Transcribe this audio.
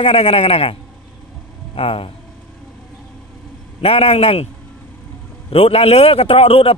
ហ្នឹង ហ្នឹង ហ្នឹង ហ្នឹង ហ្នឹង រូតឡើងលើកត្រករូត។